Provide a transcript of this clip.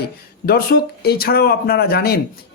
দর্শক, এছাড়াও আপনারা জানেন,